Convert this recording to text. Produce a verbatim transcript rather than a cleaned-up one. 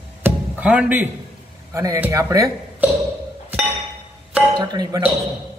ખાંડી અને એની આપણે ચટણી બનાવશું.